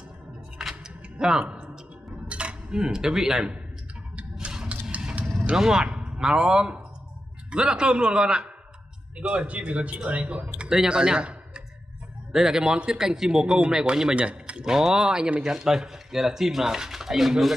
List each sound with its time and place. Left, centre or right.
0.6 s music: centre
1.1 s tick-tock: centre
1.4 s music: right
2.2 s dishes: right
4.9 s mechanisms: right
5.6 s speech: centre
9.3 s speech: right
10.7 s speech: centre
14.6 s speech: centre